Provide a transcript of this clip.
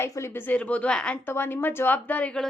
ಲೈಫಲ್ಲಿ ಬ್ಯುಸಿ ಇರ್ಬೋದು ಅಥವಾ ನಿಮ್ಮ ಜವಾಬ್ದಾರಿಗಳು.